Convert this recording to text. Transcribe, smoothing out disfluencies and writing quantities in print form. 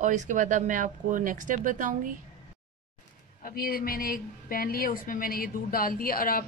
और इसके बाद अब मैं आपको नेक्स्ट स्टेप बताऊंगी। अब ये मैंने एक पैन लिया, उसमें मैंने ये दूध डाल दिया और आप।